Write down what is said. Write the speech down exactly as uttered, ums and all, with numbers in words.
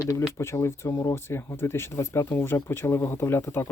Дивлюсь, почали в цьому році, у дві тисячі двадцять п'ятому вже почали виготовляти також.